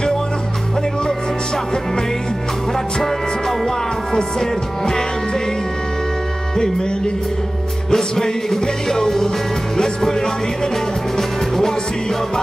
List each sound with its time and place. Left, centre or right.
3.0 s music: centre
6.5 s music: left
7.9 s music: centre